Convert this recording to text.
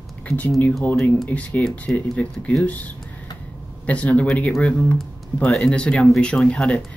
Continue holding escape to evict the goose. That's another way to get rid of them. But in this video, I'm going to be showing how to